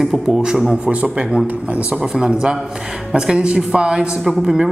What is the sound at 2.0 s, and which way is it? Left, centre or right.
Speech, centre.